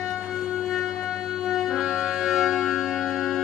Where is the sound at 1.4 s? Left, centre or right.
Centre.